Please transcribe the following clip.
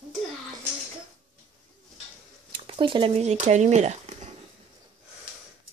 Pourquoi il y a la musique qui est allumée là?